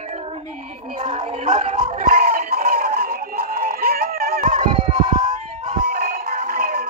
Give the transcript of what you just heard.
I'm in a different time.